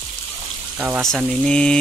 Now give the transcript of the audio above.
Kawasan ini.